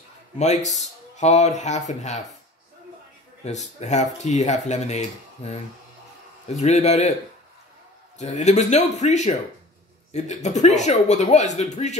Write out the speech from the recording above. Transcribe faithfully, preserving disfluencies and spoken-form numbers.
Mike's Hard half and half. Just half tea, half lemonade. And that's really about it. There was no pre-show. It, the pre-show, what there was, the pre-show.